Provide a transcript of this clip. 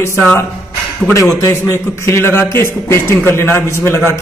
सा टुकड़े होते हैं, इसमें एक खिली लगा के इसको पेस्टिंग कर लेना है बीच में लगा के।